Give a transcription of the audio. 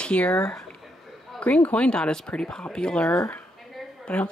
Here, Green Coin Dot is pretty popular, but I don't